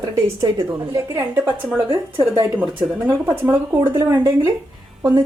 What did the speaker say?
അത്ര ടേസ്റ്റായിട്ട് തോന്നും. അതിലേക്ക് 2 പച്ചമുളക് ചെറുതായിട്ട് മുറിച്ചത്. നിങ്ങൾക്ക് പച്ചമുളക് കൂടുതൽ വേണ്ടെങ്കിൽ ഒന്ന്